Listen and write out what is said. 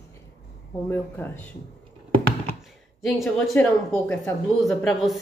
O meu cacho. Gente, eu vou tirar um pouco essa blusa pra vocês.